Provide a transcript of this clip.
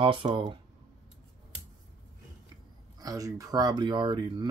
Also, as you probably already